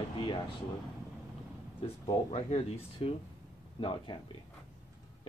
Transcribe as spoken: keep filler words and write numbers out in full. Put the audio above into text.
Might be actually. This bolt right here, these two? No, it can't be.